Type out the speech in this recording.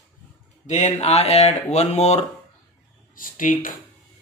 Then I add one more stick.